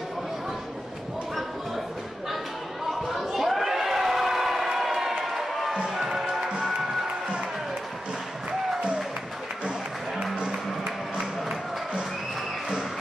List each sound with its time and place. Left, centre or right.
2.9 s a sound: centre
5.2 s music: centre
10.1 s music: centre